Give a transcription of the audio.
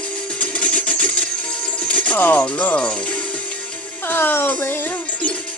Oh no. Oh man.